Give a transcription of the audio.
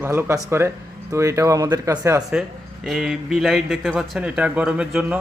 ভালো কাজ করে। তো এটাও আমাদের কাছে আছে। এই বি লাইট দেখতে পাচ্ছেন, এটা গরমের জন্য।